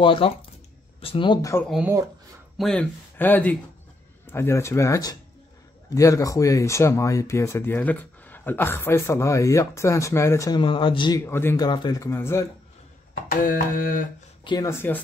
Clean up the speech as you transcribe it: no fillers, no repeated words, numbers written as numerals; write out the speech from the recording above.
بواطه باش نوضحوا الأمور. المهم هادي راه تباعت ديالك أخويا هشام، ها هي البياسه ديالك. الأخ فيصل ها هي، تفاهمت معنا حتى ما غتجي غادي نقراطي لك مازال. كاينه سياسة.